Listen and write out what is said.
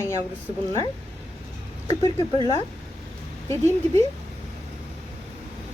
Yavrusu bunlar. Kıpır kıpırlar. Dediğim gibi.